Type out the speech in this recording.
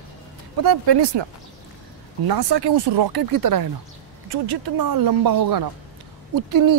पता है पेनिस ना नासा के उस रॉकेट की तरह है ना, जो जितना लंबा होगा ना उतनी।